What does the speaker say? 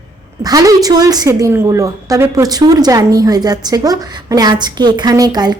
ভালোই চলছে দিনগুলো, তবে প্রচুর জার্নি হয়ে যাচ্ছে গো। মানে আজকে এখানে, কালকে।